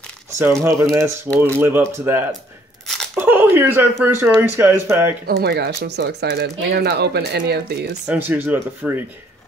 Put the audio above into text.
So I'm hoping this will live up to that. Oh, here's our first Roaring Skies pack. Oh my gosh, I'm so excited. We have not opened any of these. I'm seriously about to freak.